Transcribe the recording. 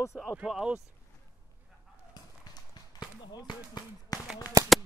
Aus, Auto aus.